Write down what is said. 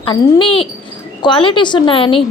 అన్ని క్వాలిటీస్ ఉన్నాయని.